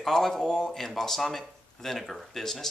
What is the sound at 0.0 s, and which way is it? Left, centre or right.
Speech, centre.